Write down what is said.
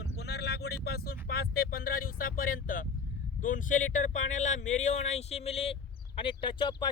पुनर्लागवडीपासून 5 ते 15 दिवसापर्यंत 200 लिटर पाण्याला मेरिओन 80 मिली आणि टचअप.